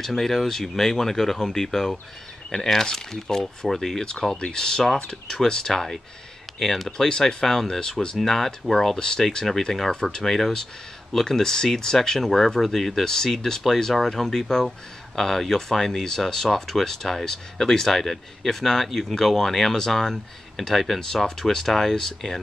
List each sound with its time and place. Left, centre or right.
0.0 s speech: centre
4.1 s speech: centre